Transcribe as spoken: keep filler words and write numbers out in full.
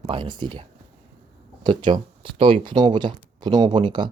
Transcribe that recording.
마이너스 일이야. 됐죠? 또 이 부등호 보자. 부등호 보니까.